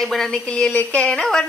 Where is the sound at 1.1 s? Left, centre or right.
Centre.